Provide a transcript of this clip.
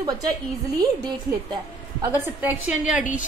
बच्चा इजीली देख लेता है। अगर सब्ट्रैक्शन या एडिशन।